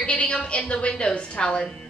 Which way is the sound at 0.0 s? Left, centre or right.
Left.